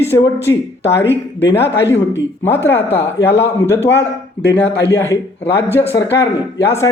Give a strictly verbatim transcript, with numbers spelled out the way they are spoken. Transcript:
शेवटची तारीख देण्यात आली होती, मात्र आता याला मुदतवाढ देण्यात आली आहे. राज्य सरकारने यासाठी.